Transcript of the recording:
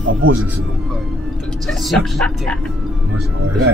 あ、坊主にするの？はい。ちょっと心機一転。マジ？偉い。